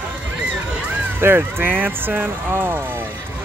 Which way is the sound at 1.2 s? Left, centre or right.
Right.